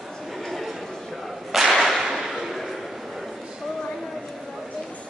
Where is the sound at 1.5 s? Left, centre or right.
Centre.